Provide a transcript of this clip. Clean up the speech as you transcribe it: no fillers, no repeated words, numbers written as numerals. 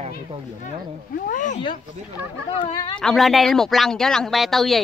Ông lên đây một lần chứ lần ba tư gì.